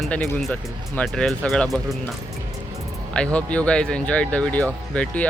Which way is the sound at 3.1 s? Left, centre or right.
Centre.